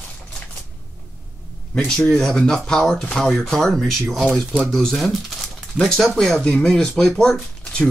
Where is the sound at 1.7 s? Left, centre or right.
Centre.